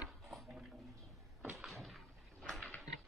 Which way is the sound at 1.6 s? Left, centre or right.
Centre.